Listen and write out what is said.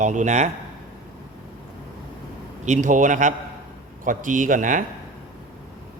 ลองดูนะ intro นะครับ คอร์ด G ก่อนนะ